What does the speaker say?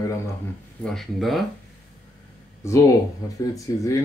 Wieder nach dem Waschen da. So, was wir jetzt hier sehen,